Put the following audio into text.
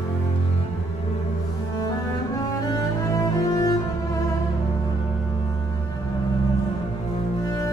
(no speech)